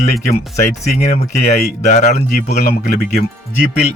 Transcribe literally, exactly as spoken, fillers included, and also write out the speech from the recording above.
ലേക്കും സൈറ്റ് സീയിങ്ങിനുമൊക്കെയായി ധാരാളം ജീപ്പുകൾ നമുക്ക് ലഭിക്കും. ജീപ്പിൽ.